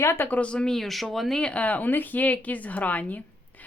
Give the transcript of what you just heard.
Я так розумію, що у них є якісь грані.